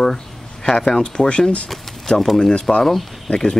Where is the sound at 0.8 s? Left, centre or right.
Left.